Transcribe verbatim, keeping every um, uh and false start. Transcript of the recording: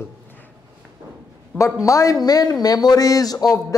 But my main memories of